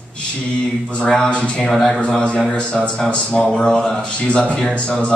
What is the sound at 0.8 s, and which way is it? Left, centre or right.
Speech, left.